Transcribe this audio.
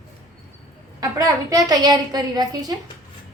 આપણે આવી રીતે તૈયારી કરી રાખી છે.